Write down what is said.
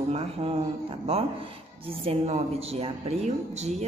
Marrom, tá bom? 19 de abril, dia